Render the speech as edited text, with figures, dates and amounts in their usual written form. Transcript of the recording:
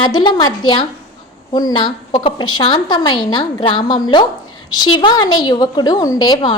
నదుల మధ్య ఉన్న ఒక ప్రశాంతమైన గ్రామంలో శివ అనే యువకుడు ఉండేవాడు.